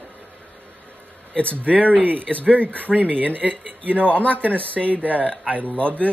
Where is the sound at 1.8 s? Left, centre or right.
Right.